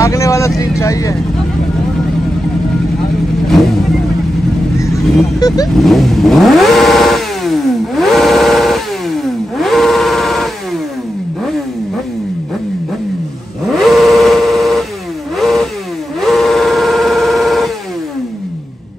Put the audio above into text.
भागने वाला सीन चाहिए।